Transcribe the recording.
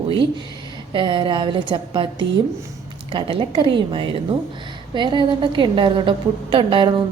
പോയി. രാവിലെ ചപ്പാത്തിയും കടലക്കറിയുമായിരുന്നു. വേറെ ഏതാണ്ടൊക്കെ ഉണ്ടായിരുന്നു കേട്ടോ. പുട്ടുണ്ടായിരുന്നു.